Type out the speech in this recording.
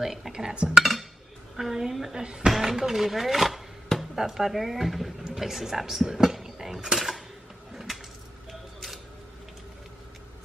I can add some. I'm a firm believer that butter fixes absolutely anything.